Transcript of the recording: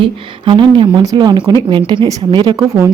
అనన్య మనసులో అనుకుని వెంటనే సమీరకు ఫోన్.